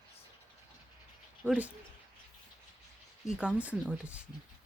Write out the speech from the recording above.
어르신, 이강순 어르신.